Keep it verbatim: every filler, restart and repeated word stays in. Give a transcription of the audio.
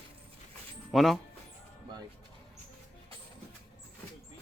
മോനോ. ബൈ.